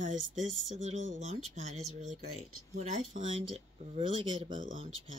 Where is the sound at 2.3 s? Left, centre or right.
Right.